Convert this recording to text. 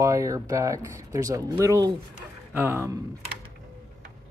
Wire back. There's a little